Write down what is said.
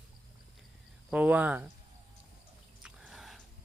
เพราะว่า